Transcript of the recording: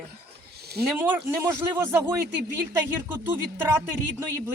Неможливо загоїти біль та гіркоту від втрати рідної.